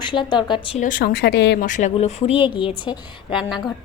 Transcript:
মশলার দরকার ছিল, সংসারে মশলাগুলো ফুরিয়ে গিয়েছে, রান্নাঘর।